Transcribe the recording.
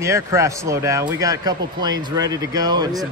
The aircraft slow down. We got a couple planes ready to go and some